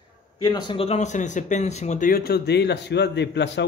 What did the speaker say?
Bien, nos encontramos en el CPEM 58 de la ciudad de Plaza.